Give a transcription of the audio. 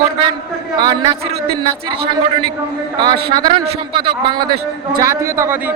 করবেন নাসির উদ্দিন নাসির, সাংগঠনিক সাধারণ সম্পাদক, বাংলাদেশ জাতীয়তাবাদী।